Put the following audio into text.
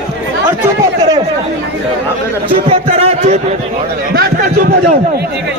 और चुप होते रहो, चुप होते रहो, चुप बैठ कर चुप हो जाओ।